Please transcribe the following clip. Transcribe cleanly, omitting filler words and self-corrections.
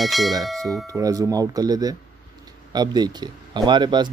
Match हो रहा है। सो थोड़ा जूम आउट कर लेते हैं। अब देखिए हमारे पास।